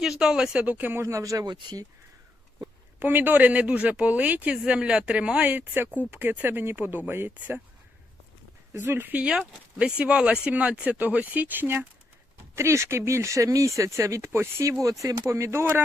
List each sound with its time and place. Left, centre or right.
0.2 s speech: centre
0.6 s speech: right
1.0 s speech: right
3.0 s speech: right
7.3 s speech: right
8.7 s speech: right
9.5 s speech: centre; by 11.9 s right
12.5 s speech: right